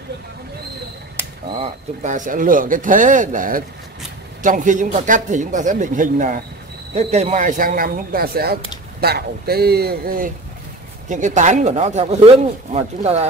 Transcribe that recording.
Đó, chúng ta sẽ lựa cái thế để trong khi chúng ta cắt thì chúng ta sẽ định hình là cái cây mai sang năm chúng ta sẽ tạo những cái tán của nó theo cái hướng mà chúng ta.